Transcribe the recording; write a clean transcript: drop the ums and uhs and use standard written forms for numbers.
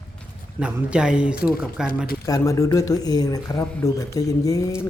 หนำใจสู้กับการมาดูด้วยตัวเองนะครับ ดูแบบใจเย็นๆ